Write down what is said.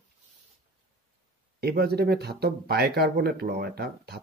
এইবাৰ যদি আমি ধাতৱ বাইকাৰ্বনেট লওঁ, এটা।